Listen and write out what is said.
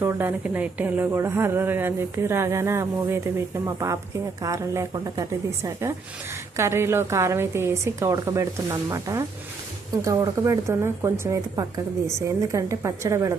చూడడానికి నైట్ టైంలో కూడా హర్రర్గా అని చెప్పి రాగానే ఆ మూవీ అయితే పెట్టిన. మా పాపకి ఇంకా కారం లేకుండా కర్రీ తీసాక కర్రీలో కారం అయితే వేసి ఇంకా ఉడకబెడుతున్నా అనమాట. ఇంకా ఉడకబెడుతున్నా కొంచెం అయితే పక్కకు తీసే, ఎందుకంటే పచ్చడి.